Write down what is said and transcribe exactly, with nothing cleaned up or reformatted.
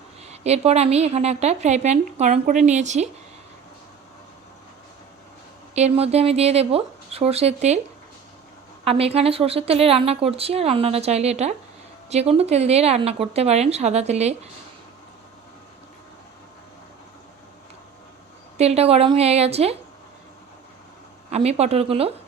এরপর আমি এখানে একটা ফ্রাই প্যান গরম করে নিয়েছি। এর মধ্যে আমি দিয়ে দেব সর্ষের তেল। আমি এখানে সর্ষের তেলে রান্না করছি, আর আপনারা চাইলে এটা যে কোনো তেল দিয়ে রান্না করতে পারেন, সাদা তেলে। তেলটা গরম হয়ে গেছে, আমি পটলগুলো